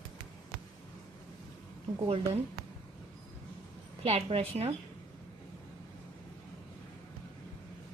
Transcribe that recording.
Golden flat brush نال۔